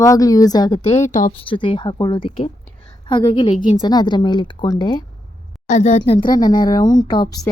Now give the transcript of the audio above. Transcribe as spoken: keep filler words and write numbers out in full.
ಯಾವಾಗಲೂ ಯೂಸ್ ಆಗುತ್ತೆ ಟಾಪ್ಸ್ ಜೊತೆ ಹಾಕೊಳ್ಳೋದಕ್ಕೆ. ಹಾಗಾಗಿ ಲೆಗ್ಗಿನ್ಸನ್ನು ಅದರ ಮೇಲೆ ಇಟ್ಕೊಂಡೆ. ಅದಾದ ನಂತರ ನನ್ನ ರೌಂಡ್ ಟಾಪ್ಸ್.